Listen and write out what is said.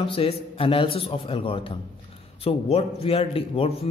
Says analysis of algorithm. So what we